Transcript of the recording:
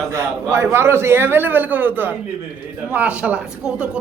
ভাই 1200 অ্যাভেলেবেল কবুতর। মাশাআল্লাহ, কবুতর।